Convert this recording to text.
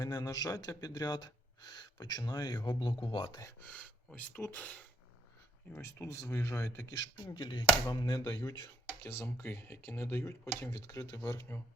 Двойне нажаття підряд починає його блокувати. Ось тут і ось тут виїжджають такі шпінделі, які вам не дають, такі замки, які не дають потім відкрити верхню.